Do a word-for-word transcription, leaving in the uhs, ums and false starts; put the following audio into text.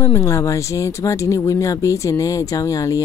မင်္ဂလာပါရှင်။ကျမဒီနေ့ဝေမျှပေးချင်တဲ့အကြောင်းအရာလေး။